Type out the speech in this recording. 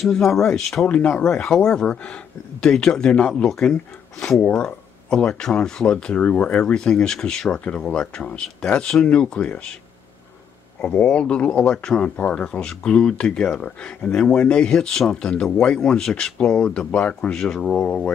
It's not right. It's totally not right. However, they're not looking for electron flood theory where everything is constructed of electrons. That's a nucleus of all little electron particles glued together. And then when they hit something, the white ones explode, the black ones just roll away.